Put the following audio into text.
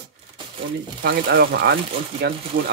Und ich fange jetzt einfach mal an, uns die ganzen Figuren